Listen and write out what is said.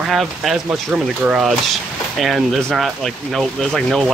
Have as much room in the garage, and there's not like no, there's like no.